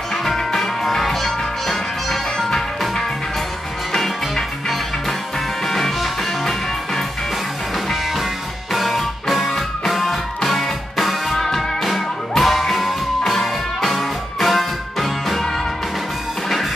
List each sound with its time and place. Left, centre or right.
0.1 s music: centre
3.9 s music: centre
7.7 s music: centre